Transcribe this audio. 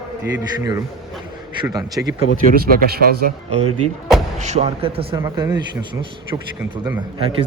diye düşünüyorum. Şuradan çekip kapatıyoruz. Bagaj fazla ağır değil. Şu arka tasarım hakkında ne düşünüyorsunuz? Çok çıkıntılı, değil mi? Herkes